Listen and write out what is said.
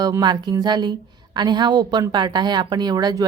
Marking झाली आणि हा ओपन पार्ट आहे. आपण एवढा.